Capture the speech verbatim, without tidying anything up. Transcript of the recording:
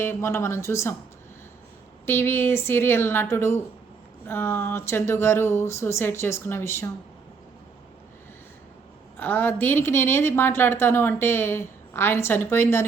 మొన్న మనం చూసాం, టీవీ సీరియల్ నటుడు చందు గారు సూసైడ్ చేసుకున్న విషయం. దీనికి నేనేది మాట్లాడతాను అంటే, ఆయన చనిపోయిన దాని.